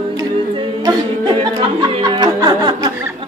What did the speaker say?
Take it from here.